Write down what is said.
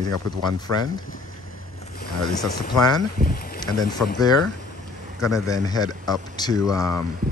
Meeting up with one friend. At least that's the plan. And then from there, gonna then head up to